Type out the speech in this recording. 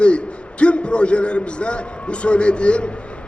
Değil. Tüm projelerimizde bu söylediğim.